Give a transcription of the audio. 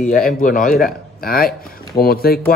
Thì em vừa nói rồi đấy. Đấy, gồm một dây quang.